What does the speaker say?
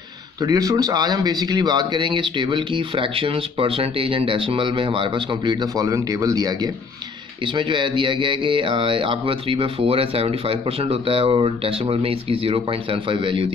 तो dear students, आज हम बेसिकली बात करेंगे इस टेबल की। Fractions, percentage and decimal में हमारे पास complete the following table दिया गया। इसमें जो है दिया गया है कि आपके पास 3/4 है, 75% होता है और डेसिमल में इसकी 0.75 वैल्यू।